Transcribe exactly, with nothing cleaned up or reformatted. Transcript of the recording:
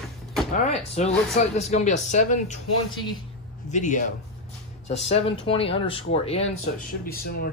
All right, so it looks like this is gonna be a seven twenty video. It's a seven twenty underscore N, so it should be similar.